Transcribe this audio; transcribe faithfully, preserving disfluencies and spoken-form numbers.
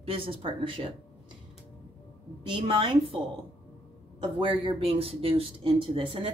business partnership. Be mindful of where you're being seduced into this. And